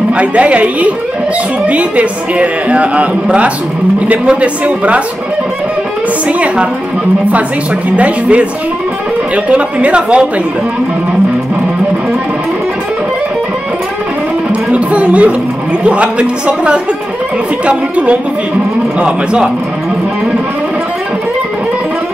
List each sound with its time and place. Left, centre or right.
0.1 s a man's voice: right
6.2 s a man's voice: right
7.9 s a man's voice: right
9.5 s a man's voice: right
14.5 s music: right
15.8 s a man's voice: right